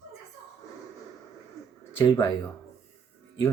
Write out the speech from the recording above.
제일바이오. 이건